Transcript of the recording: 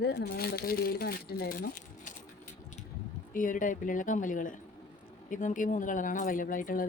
നമ്മൾ മുമ്പത്തെ വീഡിയോയിൽ കാണിച്ചിട്ടുണ്ടായിരുന്നു ഈ ഒരു ടൈപ്പിലുള്ള കമ്മലുകൾ. ഇത് നമുക്ക് ഈ മൂന്ന് കളറാണ് അവൈലബിൾ ആയിട്ടുള്ളത്.